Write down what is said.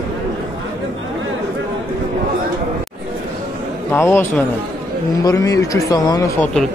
Navos mana 11 300 somonga sotilibdi.